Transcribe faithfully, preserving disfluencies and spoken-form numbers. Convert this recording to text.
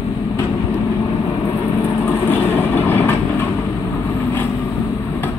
(no speech)